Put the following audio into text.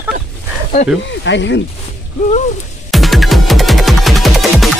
Ayun.